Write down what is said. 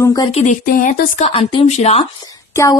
Zoom करके देखते हैं तो इसका अंतिम सिरा क्या हुआ?